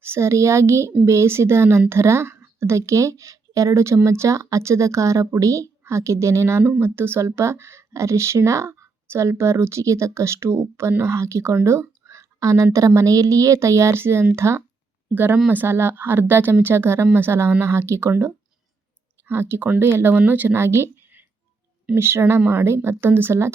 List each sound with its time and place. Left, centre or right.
0.0 s speech: right
15.1 s speech: right
20.1 s speech: right
20.6 s a sound: right
21.9 s speech: right